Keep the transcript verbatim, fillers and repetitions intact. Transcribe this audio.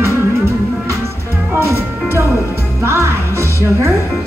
Oh, don't buy sugar.